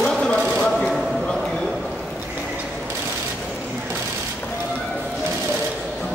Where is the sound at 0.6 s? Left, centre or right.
Centre.